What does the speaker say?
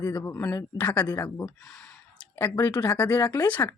দিয়ে দেবো, মানে ঢাকা দিয়ে রাখবো। একবার একটু ঢাকা দিয়ে রাখলেই শাক।